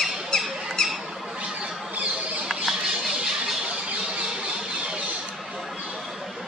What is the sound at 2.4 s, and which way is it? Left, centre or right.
Mouse, centre.